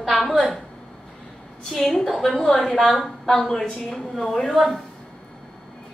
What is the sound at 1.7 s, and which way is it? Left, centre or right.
Speech, centre.